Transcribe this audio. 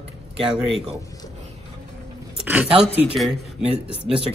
Gallego. His health teacher, Mr.